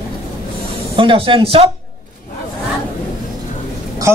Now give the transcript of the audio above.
Hong dau sen sap.